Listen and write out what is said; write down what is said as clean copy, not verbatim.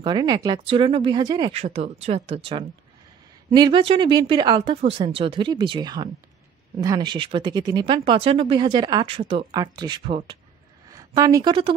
করেন 1,94,174 জন। নির্বাচনে বিএনপির আলতাফ হোসেন চৌধুরী বিজয়ী হন। ধানের শীষ প্রতীকে তিনি পান 95,838 ভোট। তাঁর নিকটতম